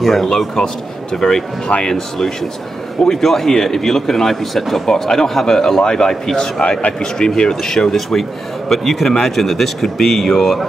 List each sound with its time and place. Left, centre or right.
0.0 s speech: centre
1.2 s speech: left